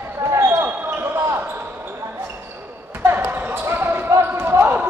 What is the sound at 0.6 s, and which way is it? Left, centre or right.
Basketball bounce, right.